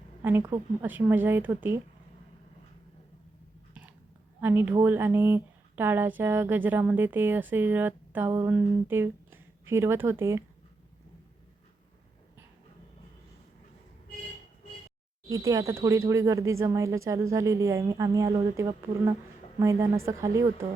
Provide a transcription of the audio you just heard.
आणि खूप अशी मजा येत होती. आणि ढोल आणि टाळाच्या गजरामध्ये ते असे रथावरून ते फिरवत होते. इथे आता थोडी थोडी गर्दी जमायला चालू झालेली आहे. आम्ही आलो होतो तेव्हा पूर्ण मैदान असं खाली होतं.